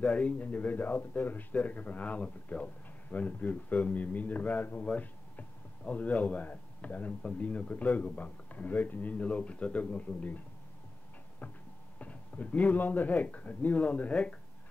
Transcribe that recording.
Daarin en er werden altijd erg sterke verhalen verteld, waar natuurlijk veel meer minder waar van was als wel waar. Daarom van dien ook het Leugenbank. U weet, in Hindeloopen staat ook nog zo'n ding. Het Nieuwlanderhek. Het Nieuwlanderhek.